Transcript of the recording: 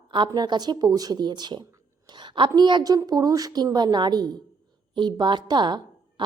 আপনার কাছে পৌঁছে দিয়েছে। আপনি একজন পুরুষ কিংবা নারী, এই বার্তা।